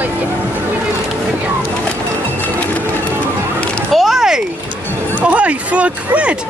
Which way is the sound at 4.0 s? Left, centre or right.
Centre.